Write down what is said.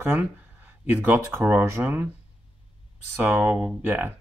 It got corrosion. So yeah.